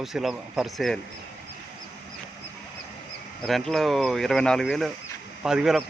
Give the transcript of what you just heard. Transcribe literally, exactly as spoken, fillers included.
ఇలా for sale. రెంట్లు ఇరవై నాలుగు వేలు, పదివేల.